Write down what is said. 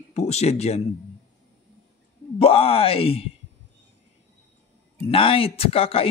Po siya dyan. Bye! Night, kakain.